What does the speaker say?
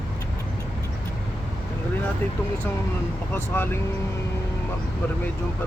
Tanggalin natin itong isang, baka sakaling maremedyo pa.